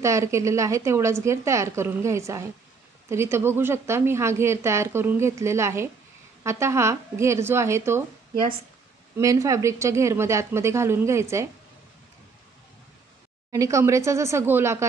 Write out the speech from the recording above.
तयार केलेला आहे तेवढाच घेर तयार करून घ्यायचा आहे. तर इथं बघू शकता मी हा घेर तयार करून घेतलेला आहे. आता हा घेर जो आहे तो या मेन फॅब्रिकच्या घेरमध्ये आतमध्ये घालून घ्यायचा आहे आणि कमरेचा जसा गोल आकार.